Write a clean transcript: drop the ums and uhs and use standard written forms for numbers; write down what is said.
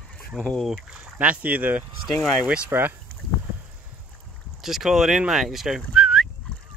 Oh, Matthew the stingray whisperer. Just call it in, mate. Just go.